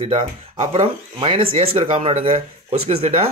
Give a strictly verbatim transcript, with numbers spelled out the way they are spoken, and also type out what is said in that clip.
Theta. அப்புறம் minus ஏ square common எடுங்க, கொசீக்கன்ட் theta.